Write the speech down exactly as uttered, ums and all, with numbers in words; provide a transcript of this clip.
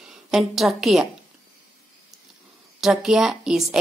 Then trachea. Trachea is